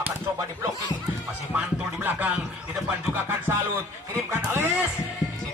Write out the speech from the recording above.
Akan coba di blocking, masih mantul di belakang, di depan juga akan salut, kirimkan Elis.